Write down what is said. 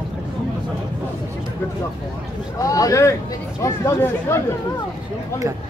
Allez, vas-y, allez, allez. Allez.